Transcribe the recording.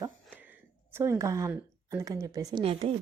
So ఇంకా అందుకని చెప్పేసి నేనైతే.